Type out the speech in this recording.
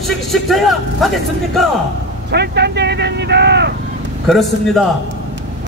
시켜야 하겠습니까? 절단돼야 됩니다. 그렇습니다.